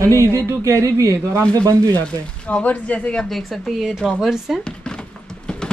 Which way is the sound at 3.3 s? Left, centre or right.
Centre.